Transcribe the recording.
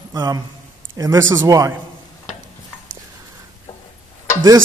And this is why. This